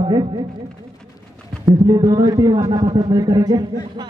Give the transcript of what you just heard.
इसलिए दोनों ही टीम आना पसंद नहीं करेंगे।